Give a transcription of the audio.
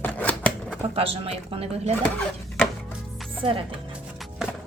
Покажемо, як вони виглядають зсередини.